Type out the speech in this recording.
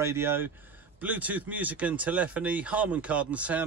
Radio, Bluetooth music and telephony, Harman Kardon sound.